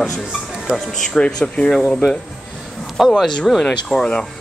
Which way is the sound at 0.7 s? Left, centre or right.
Centre.